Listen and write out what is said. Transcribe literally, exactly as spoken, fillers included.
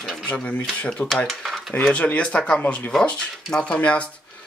Żeby mi się tutaj, jeżeli jest taka możliwość, natomiast